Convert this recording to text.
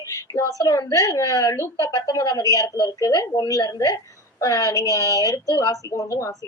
இந்த வசனம் வந்து லூக்கா 19ஆம் அதிகாரத்துல இருக்குது, 1ல இருந்து. நீங்க எடுத்து வாசிக்க முடியும், வாசிக்க.